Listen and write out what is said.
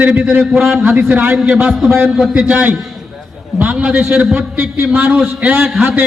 ভিতরে কোরআন হাদিসের আইনকে বাস্তবায়ন করতে চাই। বাংলাদেশের প্রত্যেকটি মানুষ এক হাতে।